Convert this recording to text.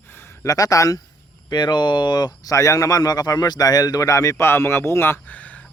Lakatan. Pero sayang naman mga ka-farmers dahil dumadami pa ang mga bunga.